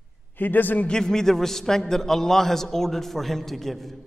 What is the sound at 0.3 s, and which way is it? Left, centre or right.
Speech, left.